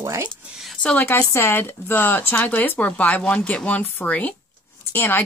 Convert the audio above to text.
Away. So like I said, the China Glaze were buy one, get one free. And I